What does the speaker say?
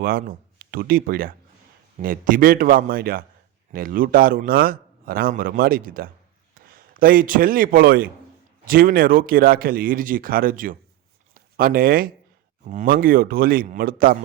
યુવાનો તૂટી પડ્યા ને ધીબેટવા માંડ્યા ને લૂંટારૂના રામ રમાડી દીધા. તો એ છેલ્લી પળોએ જીવને રોકી રાખેલી હીરજી ખારજ્યો અને મંગિયો ઢોલી મળતા.